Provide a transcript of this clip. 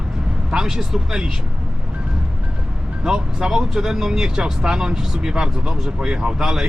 Tam się stuknęliśmy. No, samochód przede mną nie chciał stanąć, w sumie bardzo dobrze, pojechał dalej.